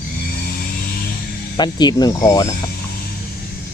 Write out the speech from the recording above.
ปั้นจีบหนึ่งคอนะครับ